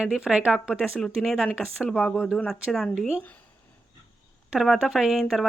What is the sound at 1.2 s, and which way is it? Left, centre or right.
Speech, centre.